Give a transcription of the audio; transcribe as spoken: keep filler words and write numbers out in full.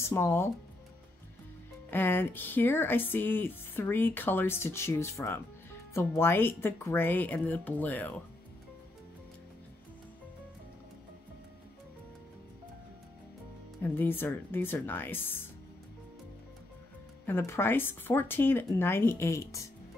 Small. And here I see three colors to choose from. The white, the gray, and the blue. And these are these are nice. And the price, fourteen ninety-eight.